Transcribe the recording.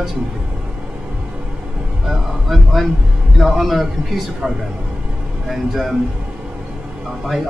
People. I'm a computer programmer, and I